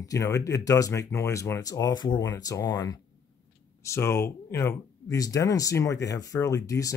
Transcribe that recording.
You know, it does make noise when it's off or when it's on. So, you know, these Denons seem like they have fairly decent